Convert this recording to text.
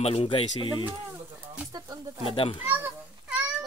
Malunggay si Madam.